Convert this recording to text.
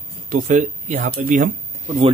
तो फिर यहाँ पर भी हम।